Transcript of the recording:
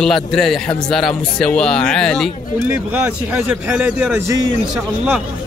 الله الدراري حمزة راه مستوى عالي، واللي بغى شي حاجة بحال هادي راه جاي ان شاء الله.